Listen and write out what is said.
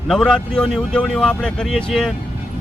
નવરાત્રિઓની ઉજવણીઓ આપણે કરીએ છીએ.